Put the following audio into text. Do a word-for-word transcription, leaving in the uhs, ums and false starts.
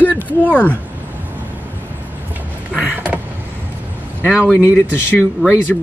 Good form. Now we need it to shoot razor.